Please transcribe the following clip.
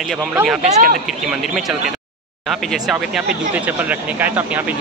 अब हम लोग यहाँ पे इसके अंदर कीर्ति मंदिर में चलते हैं। यहाँ पे जैसे आओगे तो यहाँ पे जूते चप्पल रखने का है, तो आप यहाँ पे।